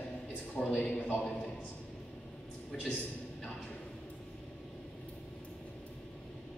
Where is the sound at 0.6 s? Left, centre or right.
Centre.